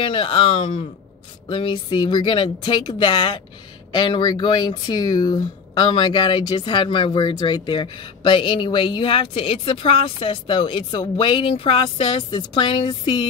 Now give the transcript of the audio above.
Gonna, let me see. We're gonna take that and we're going to, oh my God, I just had my words right there. But anyway, you have to, it's a process though. It's a waiting process. It's planting the seed.